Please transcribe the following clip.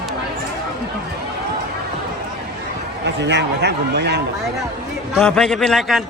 ว่าสิย่างไปทางคุณบ่ย่างดอก ต่อไปจะเป็นรายการ